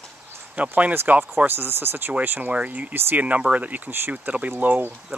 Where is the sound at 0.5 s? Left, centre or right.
Right.